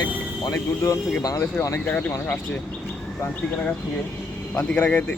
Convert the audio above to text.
অনেক দূর দূরান্ত থেকে বাংলাদেশের অনেক জায়গাতে মানুষ আসছে, প্রান্তিক এলাকা থেকে, প্রান্তিক এলাকায়।